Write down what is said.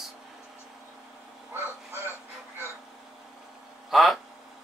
Huh?